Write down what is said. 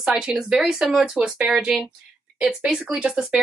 Glycine is very similar to asparagine. It's basically just